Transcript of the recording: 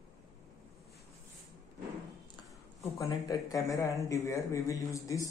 To connect a camera and DVR, we will use this.